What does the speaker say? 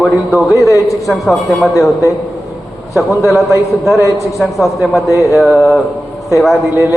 वडील दोघेही रयत शिक्षण संस्थेमध्ये होते. शकुंतलाताईसुद्धा रयत शिक्षण संस्थेमध्ये सेवा दिलेली.